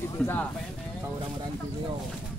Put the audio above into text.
Gitu dah. Ka urang-urang video.